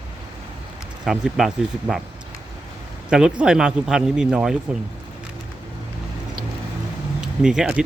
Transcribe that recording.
30 บาท 40 บาท แต่รถไฟมาสุพรรณนี่มีน้อยทุกคน มีแค่อาทิตย์